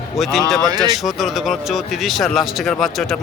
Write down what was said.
ওই তিনটে বাচ্চা 17 দোকান 34, আর লাস্টেকার বাচ্চা ওটা।